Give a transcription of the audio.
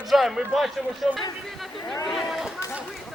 Ми бачимо, що.